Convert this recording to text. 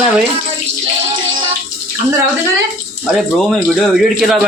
नाही भाई. अंदर राहू दे ना रे. अरे ब्रो, मी व्हिडिओ एडिट केला.